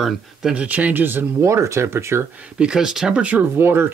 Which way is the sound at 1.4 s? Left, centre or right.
Right.